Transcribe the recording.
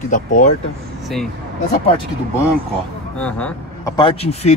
Aqui da porta. Sim. Nessa parte aqui do banco, ó. Aham. A parte inferior.